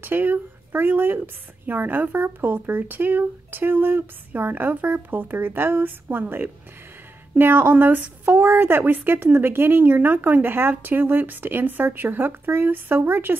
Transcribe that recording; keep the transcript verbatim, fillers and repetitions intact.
Two, three loops, yarn over, pull through two, two loops, yarn over, pull through those, one loop. Now on those four that we skipped in the beginning, you're not going to have two loops to insert your hook through, so we're just